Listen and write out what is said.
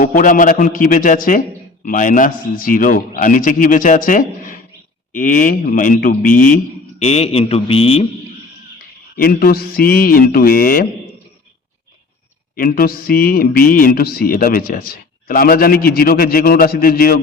ওপরে আমার এখন কি বেঁচে আছে? -0। আর নিচে কি বেঁচে আছে? A into B, A into B into C into A into C B into C, এটা বেঁচে আছে। তাহলে আমরা জানি কি, জিরোকে যে কোনো রাশিতে জিরো।